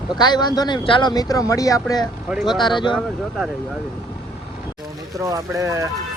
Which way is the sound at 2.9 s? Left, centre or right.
Centre.